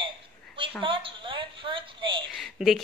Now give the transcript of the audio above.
हाँ, देखिए।